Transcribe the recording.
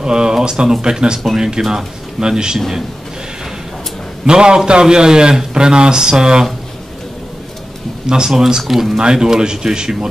Ostanú pekné spomienky na dnešný deň. Nová Octavia je pre nás na Slovensku najdôležitejším modelom.